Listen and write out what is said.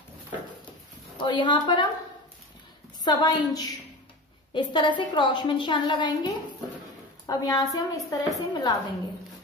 और यहाँ पर हम 1.25 इंच इस तरह से क्रॉस में निशान लगाएंगे। अब यहाँ से हम इस तरह से मिला देंगे।